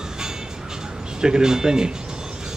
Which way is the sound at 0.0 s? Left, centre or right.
Centre.